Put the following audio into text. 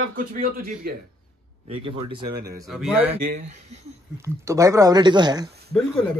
अब कुछ भी हो तू जीत गया। AK-47 है वैसे। अभी तो भाई प्रोबेबिलिटी तो है। बिल्कुल है।